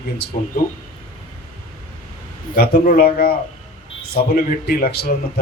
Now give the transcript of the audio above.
ఉపయోగించుకుంటూ గతంలో లాగా సభలు పెట్టి లక్షల మంది.